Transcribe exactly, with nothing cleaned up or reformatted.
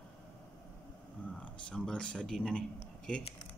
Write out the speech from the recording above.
Ha, sambal sardin ni. Okey.